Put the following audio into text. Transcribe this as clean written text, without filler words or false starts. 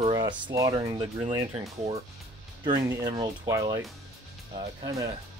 For slaughtering the Green Lantern Corps during the Emerald Twilight. Kind of